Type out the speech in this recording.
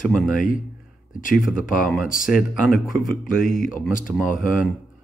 Timoney, the chief of the department, said unequivocally of Mr. Mulhern,